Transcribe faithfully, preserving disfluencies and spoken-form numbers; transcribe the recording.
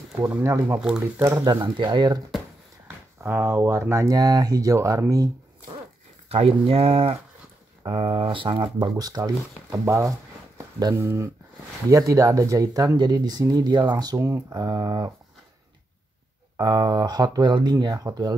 Ukurannya lima puluh liter dan anti air. Uh, warnanya hijau army. Kainnya uh, sangat bagus sekali, tebal, dan dia tidak ada jahitan. Jadi di sini dia langsung uh, uh, hot welding ya, hot welding.